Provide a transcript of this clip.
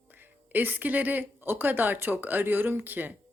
Eskileri o kadar çok arıyorum ki.